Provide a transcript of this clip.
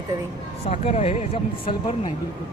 तरी. साखर आहे याच्यामध्ये, सल्फर नाही बिलकुल.